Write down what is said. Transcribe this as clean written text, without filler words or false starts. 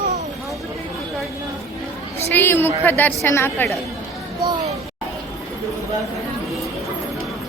श्रीमुख दर्शनाकडं.